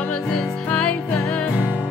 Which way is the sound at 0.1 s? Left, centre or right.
Centre.